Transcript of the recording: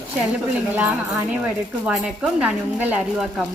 செல்ல பிள்ளைங்களா, அனைவருக்கும் வணக்கம். நான் உங்கள் அருள்வாக்கம்.